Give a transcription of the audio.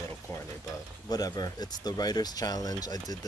Little corny, but whatever. It's the writer's challenge. I did